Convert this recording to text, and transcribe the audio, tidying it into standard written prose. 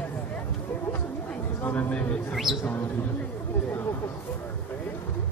Så den med.